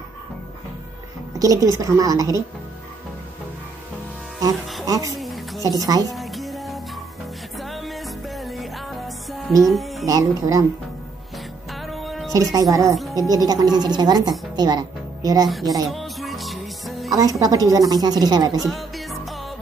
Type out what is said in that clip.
के लेख्थ्यौँ यसको ठाउँमा भन्दाखेरि fx satisfies mean value theorem. Satisfy गर, यो दुईटा कन्डिसन सेटिस्फाई गर नि त, त्यही भएर यो र यो र यो। अब यसको प्रपर्टी युज गर्न पाइन्छ सेटिस्फाई भएपछि।